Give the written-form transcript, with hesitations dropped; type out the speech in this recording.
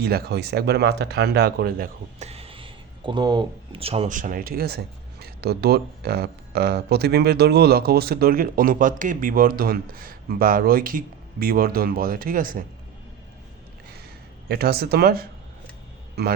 লেখা হয়েছে, একবার মাথা ঠান্ডা করে দেখো, কোনো সমস্যা নাই, ঠিক আছে। তো প্রতিবিম্বের দৈর্ঘ্য ও লক্ষ্যবস্তুর দৈর্ঘ্যের অনুপাতকে বিবর্ধন বা রৈখিক বিবর্ধন বলে, ঠিক আছে। এটা হচ্ছে তোমার।